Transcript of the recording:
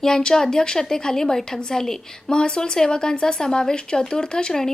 यांच्या अध्यक्षतेखाली बैठक झाली. महसूल सेवकांचा समावेश चतुर्थ श्रेणी.